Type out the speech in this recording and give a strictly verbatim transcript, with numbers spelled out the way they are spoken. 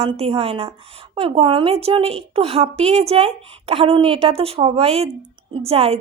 ক্লান্তি হয় না। ওই গরমের জন্য একটু হাঁপিয়ে যায়, কারণ এটা তো সবাই যায়।